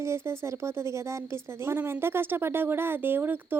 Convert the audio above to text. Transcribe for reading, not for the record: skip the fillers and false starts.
చేస్తే సరిపోతది కదా అనిపిస్తది. మనం ఎంత కష్టపడ్డా కూడా ఆ దేవుడు.